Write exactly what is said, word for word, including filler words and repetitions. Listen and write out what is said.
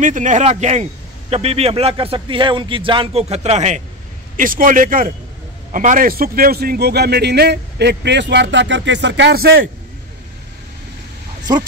Amit Nehra gang कभी भी हमला कर सकती है, उनकी जान को खतरा है। इसको लेकर हमारे सुखदेव सिंह गोगामेड़ी ने एक प्रेस वार्ता करके सरकार से सुरक्षा।